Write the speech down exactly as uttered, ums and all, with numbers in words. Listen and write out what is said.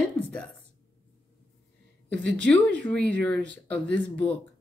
Cleansed us. If the Jewish readers of this book